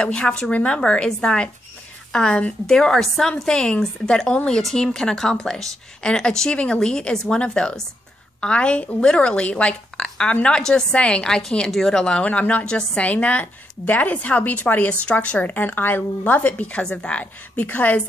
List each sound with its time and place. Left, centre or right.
0.0 s a woman's voice: centre